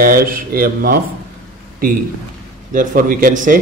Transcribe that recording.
Dash m of t. Therefore we can say